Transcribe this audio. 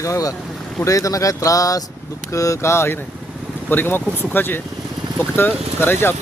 बघा, कुठेही त्यांना काय त्रास, दुःख काही नाही. परिक्रमा खूप सुखाची आहे, फक्त करायची.